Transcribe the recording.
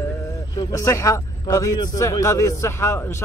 الصحة، قضية الصحة.